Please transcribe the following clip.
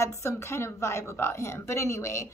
Had some kind of vibe about him. But anyway,